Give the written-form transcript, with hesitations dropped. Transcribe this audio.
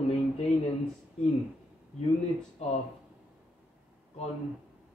Maintenance in units of.